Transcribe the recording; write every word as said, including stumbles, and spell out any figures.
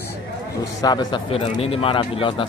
No sábado, essa feira linda e maravilhosa da